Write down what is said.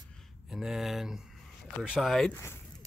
And then other side.